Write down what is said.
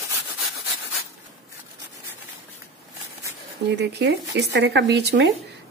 ये देखिए इस तरह का बीच में।